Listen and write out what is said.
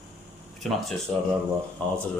Bütün aksesuarlarla hazır.